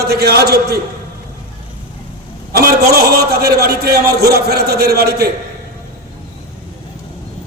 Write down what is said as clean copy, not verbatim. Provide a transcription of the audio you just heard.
থেকে আজ অব্দি আমার বড় হওয়া তাদের বাড়িতে, আমার ঘোরাফেরা তাদের বাড়িতে।